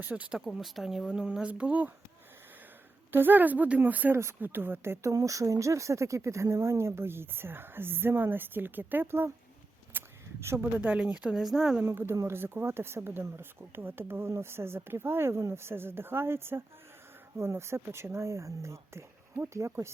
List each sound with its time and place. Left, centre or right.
0.0 s a woman's voice: right
0.3 s speech: centre
1.1 s speech: centre
3.1 s a woman's voice: right
4.1 s speech: right
4.4 s speech: right
5.2 s speech: right
9.0 s speech: right
9.9 s a sound: right
10.6 s a woman's voice: right
11.3 s speech: centre
12.3 s speech: right